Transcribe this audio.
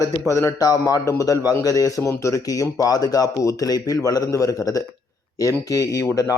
2018ஆம் ஆண்டு முதல் வங்கதேசமும் துருக்கியும் பாதுகாப்பு ஒத்துழைப்பில் வளர்ந்து வருகிறது. MKE உடனான.